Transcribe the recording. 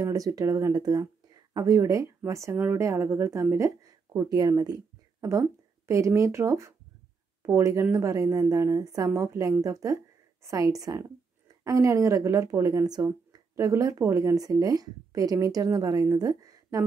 ചുറ്റളവ് കണ്ടെത്തുക. അവയുടെ വശങ്ങളുടെ അളവുകൾ തമ്മിൽ കൂട്ടിയാൽ മതി. അപ്പം perimeter of polygon എന്ന് പറയുന്നത് എന്താണ്? Sum of length of the sides ആണ്. അങ്ങനെയാണെങ്കിൽ റെഗുലർ പോളിഗൺസോ? റെഗുലർ പോളിഗൺസിൻ്റെ പെരിമീറ്റർ എന്ന് പറയുന്നത്.